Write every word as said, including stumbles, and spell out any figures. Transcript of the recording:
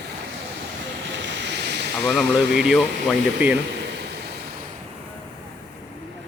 അപ്പോൾ നമ്മൾ video wind up ചെയ്യണം.